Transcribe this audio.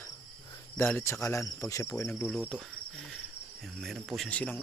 Dalit sa kalan pag siya po ay nagluluto. Ayan, mayroon po siya silang.